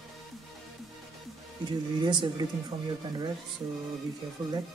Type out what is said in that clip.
It will erase everything from your pen drive, so be careful that.